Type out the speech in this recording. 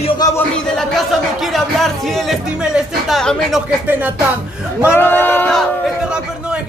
Yo Gabo a mí de la casa me quiere hablar si él es Team LZ, a menos que esté Natán. Mano, de verdad, este rapper no es.